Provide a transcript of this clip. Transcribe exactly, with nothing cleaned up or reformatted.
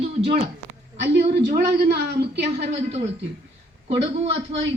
ಜೋಳ. ಅಲ್ಲಿ ಅವರು ಜೋಳ ಇದನ್ನ ಮುಖ್ಯ ಆಹಾರವಾಗಿ ತಗೊಳ್ತೀವಿ. ಕೊಡಗು ಅಥವಾ.